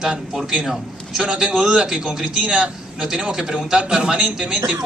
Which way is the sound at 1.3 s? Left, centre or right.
Centre.